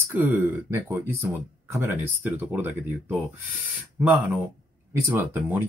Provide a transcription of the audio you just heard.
クね、こう、いつもカメラに映ってるところだけで言うと、まあ、いつもだったらモニ